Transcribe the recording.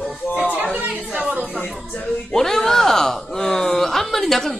違くないですか、和道さんも。俺は、あんまり泣か